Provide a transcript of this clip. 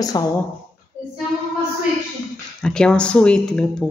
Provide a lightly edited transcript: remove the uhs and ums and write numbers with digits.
Pessoal, ó. Esse é uma suíte. Aqui é uma suíte, meu povo.